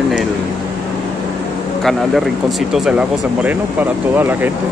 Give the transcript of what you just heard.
En el canal de Rinconcitos de Lagos de Moreno para toda la gente.